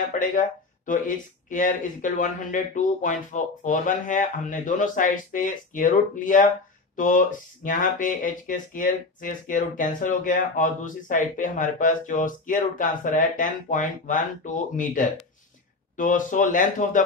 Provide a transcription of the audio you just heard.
पड़ेगा। तो h square is equal 102.41 है। हमने दोनों साइड्स पे स्क्वायर रूट लिया तो यहाँ पे h के स्क्वायर से square root cancel हो गया और दूसरी साइड पे हमारे पास जो स्क्वायर रूट का आंसर है 10.12 मीटर। तो so length of the